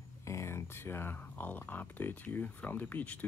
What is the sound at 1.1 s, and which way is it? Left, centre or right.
Speech, left.